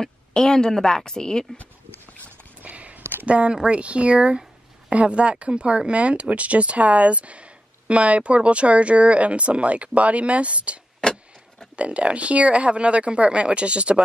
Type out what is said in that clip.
And in the back seat. Then right here, I have that compartment, which just has my portable charger and some like body mist. Then down here, I have another compartment, which is just a bunch